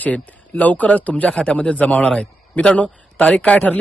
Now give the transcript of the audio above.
लवकरच तुमच्या खात्यामध्ये जमा होणार आहेत. मित्रांनो, तारीख काय ठरली?